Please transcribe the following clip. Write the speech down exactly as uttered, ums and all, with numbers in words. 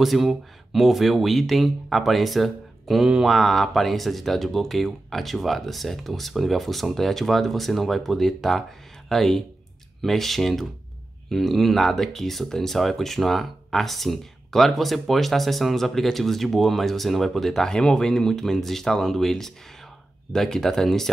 Possível mover o item aparência com a aparência de tela de bloqueio ativada, certo? Então, vocês podem ver, a função tá aí ativada e você não vai poder tá aí mexendo em nada aqui, sua tela inicial vai continuar assim. Claro que você pode estar acessando os aplicativos de boa, mas você não vai poder estar removendo e muito menos instalando eles daqui da tela inicial.